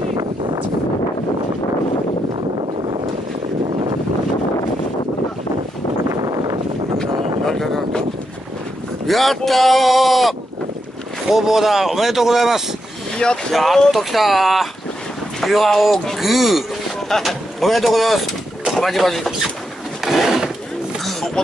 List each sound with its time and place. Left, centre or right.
7.0 s a sound: centre
9.0 s speech: centre
13.1 s speech: left
13.5 s speech: centre
20.0 s a sound: centre
21.0 s music: centre